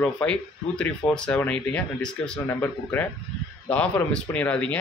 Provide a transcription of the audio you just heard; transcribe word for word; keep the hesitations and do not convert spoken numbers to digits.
Five two three four seven எயிட்டுங்க. நான் டிஸ்கிரிப்ஷனில் number கொடுக்குறேன். இந்த ஆஃபரை மிஸ் பண்ணிடாதீங்க.